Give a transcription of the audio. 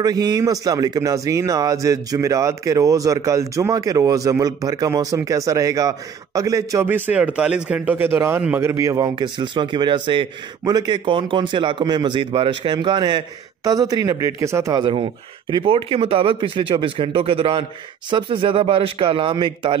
रहीम। अस्सलाम वालेकुम नाज़रीन, आज जुमेरात के रोज़ और कल जुमा के रोज़ मुल्क भर का मौसम कैसा रहेगा? अगले 24 से 48 घंटों के दौरान मगरबी हवाओं के सिलसिलों की वजह से मुल्क के कौन कौन से इलाकों में मज़ीद बारिश का इम्कान है, ताज़ा तरीन अपडेट के साथ हाजिर हूँ। रिपोर्ट के मुताबिक पिछले 24 घंटों के दौरान सबसे ज़्यादा बारिश का अलाम 41।